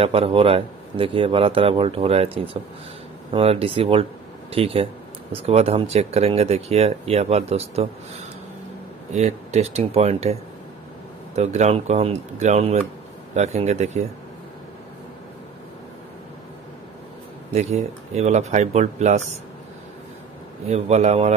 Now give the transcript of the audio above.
यहाँ पर हो रहा है, देखिए 12-13 वोल्ट हो रहा है 300, हमारा डीसी वोल्ट ठीक है। उसके बाद हम चेक करेंगे, देखिए यहाँ पर दोस्तों ये टेस्टिंग पॉइंट है, तो ग्राउंड को हम ग्राउंड में रखेंगे। देखिए ये वाला 5 वोल्ट प्लस, ये वाला हमारा।